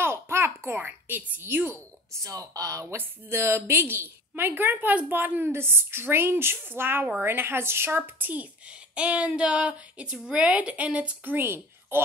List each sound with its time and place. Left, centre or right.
0.0 s a sound: right
1.3 s a woman's voice: right
2.2 s speech: right
3.0 s a woman's voice: right